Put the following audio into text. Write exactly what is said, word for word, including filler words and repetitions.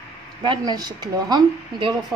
بعد ما نشكلوهم نديرو.